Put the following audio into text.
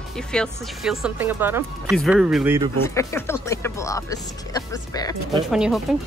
You feel something about him? He's very relatable. Very relatable office bear. Which one are you hoping?